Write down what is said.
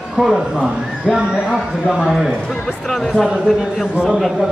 כל הזמן, גם לאט וגם מהר. Было бы странно, если бы он это не делал все время.